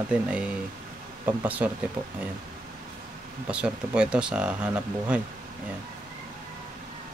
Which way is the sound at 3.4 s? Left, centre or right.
Centre.